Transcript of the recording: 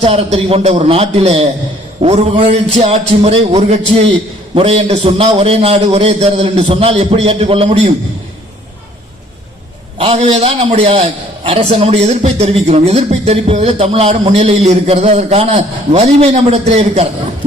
கலாச்சாரத்தை கொண்ட ஒரு நாட்டிலே ஒரு கட்சி ஆட்சி முறை, ஒரு கட்சி முறை என்று சொன்னால், ஒரே நாடு ஒரே தேர்தல் என்று சொன்னால் எப்படி ஏற்றுக்கொள்ள முடியும்? ஆகவேதான் நம்முடைய அரசு நம்முடைய எதிர்ப்பை தெரிவிக்கிறோம். எதிர்ப்பை தெரிவிப்பதில் தமிழ்நாடு முன்னிலையில் இருக்கிறது. அதற்கான வலிமை நம்மிடத்திலே இருக்கிறது.